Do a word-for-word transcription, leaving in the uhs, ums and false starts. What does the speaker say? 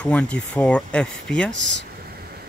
twenty-four F P S.